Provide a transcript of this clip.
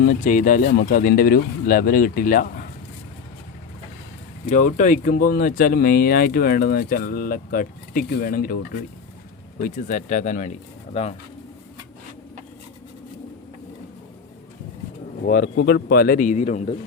ചെയ്താൽ നമുക്ക് അതിൻ്റെ ഒരു ലെവൽ കിട്ടില്ല. ഗ്രൗട്ട് ഒഴിക്കുമ്പോൾ എന്ന് വെച്ചാൽ മെയിനായിട്ട് വേണ്ടതെന്ന് വെച്ചാൽ നല്ല കട്ടിക്ക് വേണം ഗ്രൗട്ട് ഒഴിച്ച് സെറ്റാക്കാൻ വേണ്ടി. അതാണ് വർക്കുകൾ പല രീതിയിലുണ്ട്.